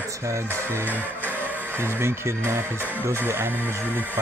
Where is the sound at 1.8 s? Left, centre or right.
Right.